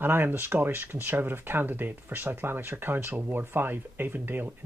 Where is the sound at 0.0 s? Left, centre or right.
Right.